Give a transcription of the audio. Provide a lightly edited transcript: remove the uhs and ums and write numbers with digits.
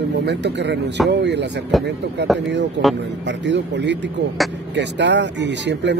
El momento que renunció y el acercamiento que ha tenido con el partido político que está y simplemente.